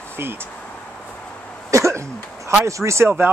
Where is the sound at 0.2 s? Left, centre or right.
Right.